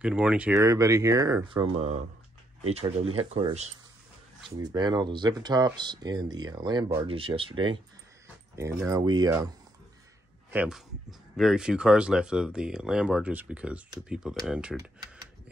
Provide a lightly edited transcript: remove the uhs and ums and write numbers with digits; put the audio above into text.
Good morning to everybody here from HRW headquarters. So we ran all the zipper tops and the land barges yesterday, and now we have very few cars left of the land barges because the people that entered.